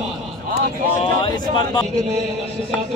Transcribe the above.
और इस मरतबा।